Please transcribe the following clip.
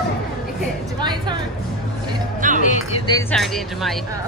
Jemiah's turn. No, it's their turn, then Jemiah.